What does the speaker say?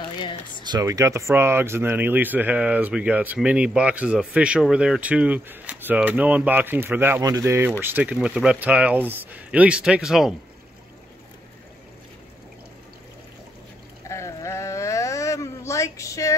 Yes. So we got the frogs, and then Elisa has, we got many boxes of fish over there too. So no unboxing for that one today. We're sticking with the reptiles. Elisa, take us home. Like, share,